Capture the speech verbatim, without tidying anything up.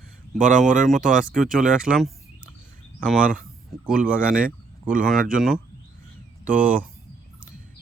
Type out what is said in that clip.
বরাবরের মতো আজকেও চলে আসলাম আমার কুল বাগানে কুল ভাঙার জন্য। তো।